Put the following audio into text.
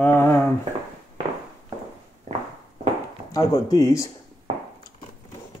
I got these.